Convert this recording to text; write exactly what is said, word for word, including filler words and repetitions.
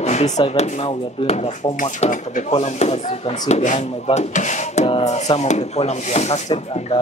On this side right now we are doing the formwork uh, for the columns. As you can see behind my back, uh, some of the columns were casted and uh,